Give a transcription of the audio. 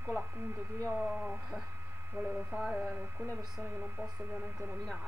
Piccolo appunto che io volevo fare ad alcune persone che non posso ovviamente nominare.